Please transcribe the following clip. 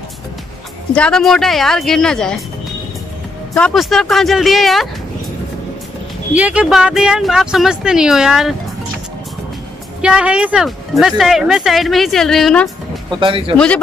ज्यादा मोटा है यार, गिर ना जाए। तो आप उस तरफ कहाँ चल दिए यार? ये कोई बात है यार, आप समझते नहीं हो यार, क्या है ये सब। मैं साइड में ही चल रही हूँ ना, पता नहीं चलता। मुझे।